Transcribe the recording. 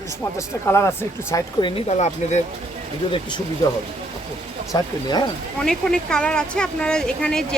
40-50টা colour আছে, একটু side করে নিই, তাহলে আপনাদের ভিডিওতে একটু সুবিধা হবে। সাইড করে নিই, হ্যাঁ। অনেক অনেক কালার আছে, আপনারা এখানে।